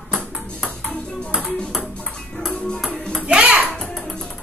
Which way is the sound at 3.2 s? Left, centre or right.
Right.